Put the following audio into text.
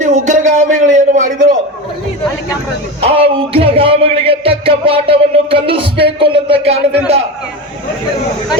ಉಗ್ರಗಾಮಿಗಳು ಏನು ಮಾಡಿದ್ರು, ಆ ಉಗ್ರಗಾಮಿಗಳಿಗೆ ತಕ್ಕ ಪಾಠವನ್ನು ಕಲಿಸಬೇಕು ಅನ್ನೋ ಕಾರಣದಿಂದ.